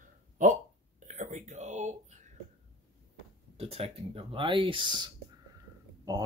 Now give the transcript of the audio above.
Oh, there we go. Detecting device.